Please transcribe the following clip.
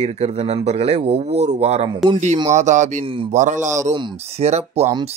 இருக்கிறது நண்பர்களே. ஒவ்வொரு வாரமும் பூண்டி மாதாவின் வரலாறும் சிறப்பு அம்ச.